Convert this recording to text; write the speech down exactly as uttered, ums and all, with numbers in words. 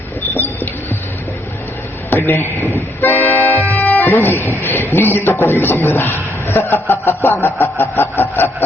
பெண்ணே, தேவி, நீ இந்த கொலையை செய்வதா?